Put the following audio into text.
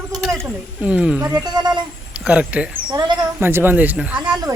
తుమ్ములు అవుతున్నాయి. మరి ఎట్లా తెలాలి? కరెక్టే. తెలాలి కదా. మంచి పని చేసిన. అని వాళ్ళు.